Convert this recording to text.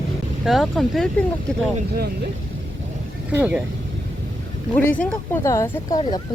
약간 필리핀 같기도 하고. 괜찮은데? 그러게. 물이 생각보다 색깔이 나쁘.